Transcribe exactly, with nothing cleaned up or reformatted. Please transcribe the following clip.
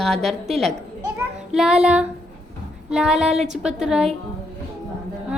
Gangadhar Tilak. Lala Lala Lajpat Rai.